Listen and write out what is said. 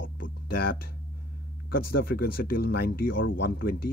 Output that cuts the frequency till 90 or 120.